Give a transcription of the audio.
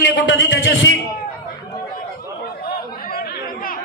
ఉంటుంది దయచేసి.